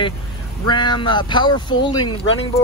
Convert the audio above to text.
Ram power folding running board.